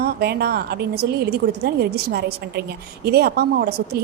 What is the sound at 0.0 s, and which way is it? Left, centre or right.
A woman's voice, right.